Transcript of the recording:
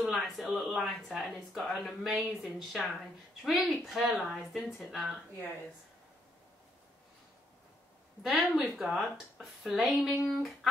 Lights it a lot lighter, and it's got an amazing shine. It's really pearlized, isn't it, that? Yeah, it is. Then we've got Flaming